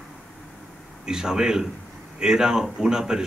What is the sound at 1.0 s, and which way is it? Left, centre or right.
Speech, centre.